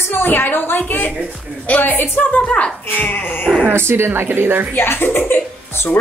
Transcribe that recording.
Personally, I don't like it, but it's not that bad. Oh, she didn't like it either. Yeah. So we're